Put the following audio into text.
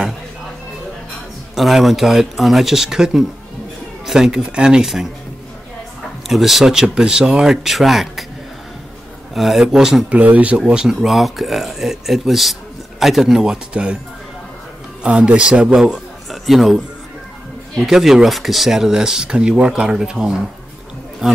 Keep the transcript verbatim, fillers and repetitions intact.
And I went out and I just couldn't think of anything. It was such a bizarre track. Uh, it wasn't blues, it wasn't rock, uh, it, it was, I didn't know what to do. And they said, well, you know, we'll give you a rough cassette of this, can you work at it at home? And